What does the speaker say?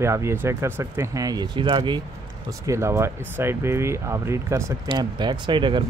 पे आप ये चेक कर सकते हैं, ये चीज़ आ गई। उसके अलावा इस साइड पे भी आप रीड कर सकते हैं। बैक साइड अगर।